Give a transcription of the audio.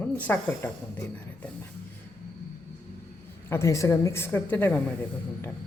साखर टाकून देणार आहे त्यांना. आता हे सगळं मिक्स करते, डब्यामध्ये भरून टाकते.